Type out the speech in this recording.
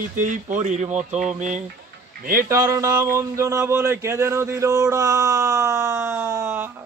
পরীর মতো মেয়ে, মেয়েটার নাম অঞ্জনা বলে কে যেন দিল ওরা।